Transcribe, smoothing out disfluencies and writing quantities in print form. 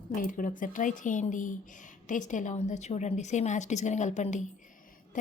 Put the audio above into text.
మీరు కూడా ఒకసారి ట్రై చేయండి. టేస్ట్ ఎలా ఉందో చూడండి. సేమ్ యాజ్ టీజ్గానే కలపండి.